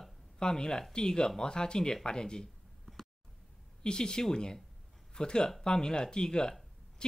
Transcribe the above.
发明了第一个摩擦静电发电机。1775年，福特发明了第一个。